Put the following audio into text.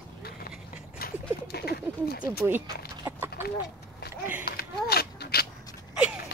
Chuboy.